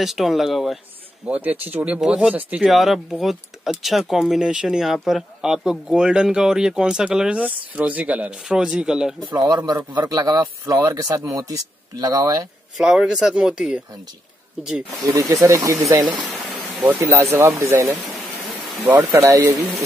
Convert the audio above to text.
Stone लगा हुआ है। बहुत ही अच्छी चूड़ी है, बहुत सस्ती, प्यारा, बहुत अच्छा कॉम्बिनेशन यहाँ पर आपको गोल्डन का। और ये कौन सा कलर है सर? फ्रोजी कलर है। फ्रोजी colour. Flower work लगा हुआ है, फ्लावर के साथ मोती लगा हुआ है। फ्लावर के साथ मोती है। हाँ जी जी। ये देखिए सर, एक ये डिजाइन है, बहुत ही लाजवाब डिजाइन है, ब्रॉड कड़ा है ये भी।